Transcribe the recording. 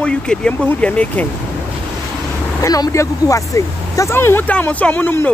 UK deɛ, mbɛhu deɛ meka yi. Ɛna wɔn de agugu hɔ ase. Kyɛ sɛ wohu tam nso ɔmo nom no.